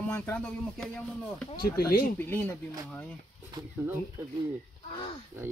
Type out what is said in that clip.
Estamos entrando, vimos que había unos chipilines vimos ahí. No, pues sí.